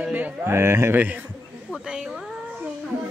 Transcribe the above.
Cute quá.